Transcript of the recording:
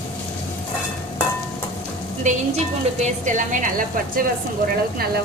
இந்த இஞ்சி பூண்டு பேஸ்ட் எல்லாமே நல்லா பச்சை வாசம் போகிற அளவுக்கு நல்லா